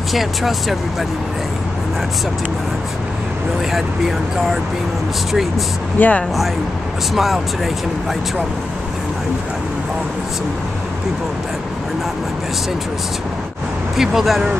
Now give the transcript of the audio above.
You can't trust everybody today, and that's something that I've really had to be on guard being on the streets. Yeah. A smile today can invite trouble, and I've gotten involved with some people that are not in my best interest. People that are